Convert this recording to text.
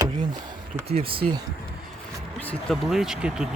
Тут є всі таблички, тут.